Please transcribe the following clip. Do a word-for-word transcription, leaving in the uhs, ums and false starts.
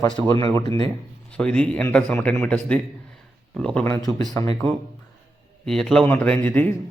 First gold medal కొట్టింది. So ఇది entrance అనమాట, టెన్ మీటర్స్ది. లోపల మనం చూపిస్తాం మీకు. ఇది ఎట్లా ఉందంటే రేంజ్ ఇది.